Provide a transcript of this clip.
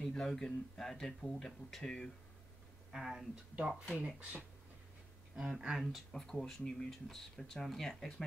Logan, Deadpool, Deadpool 2, and Dark Phoenix, and of course New Mutants. But yeah, X-Men.